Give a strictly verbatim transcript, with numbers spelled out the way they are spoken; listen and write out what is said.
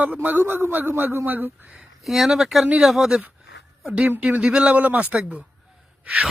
মাগু মাগু মাগু মাগু মাগু, এনে বেকার নিরাপদে ডিম টিম দিবেলা বলে মাছ থাকবো।